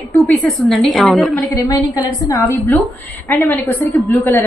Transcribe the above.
Two pieces ఉందండి. Another మనకి remaining colours navy blue and మనకి వచ్చరికి బ్లూ కలర్.